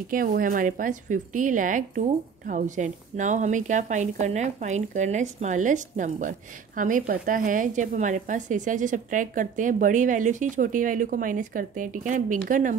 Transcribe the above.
ठीक है, वो है हमारे पास 50,02,000। नाउ हमें क्या फाइंड करना है? फाइंड करना है स्मॉलेस्ट नंबर। हमें पता है जब हमारे पास ऐसा जो सब्ट्रैक्ट करते हैं, बड़ी वैल्यू से छोटी वैल्यू को माइनस करते हैं, ठीक है ना, बिगर नंबर।